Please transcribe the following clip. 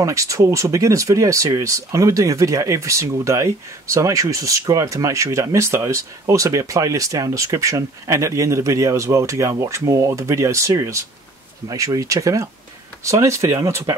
Electronics Tools for Beginners video series. I'm going to be doing a video every single day, so make sure you subscribe to make sure you don't miss those. Also be a playlist down in the description and at the end of the video as well to go and watch more of the video series. So make sure you check them out. So in this video I'm going to talk about